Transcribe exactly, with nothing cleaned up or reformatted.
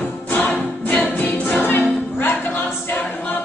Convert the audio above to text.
I M E, tell me, rack 'em up, stack 'em up.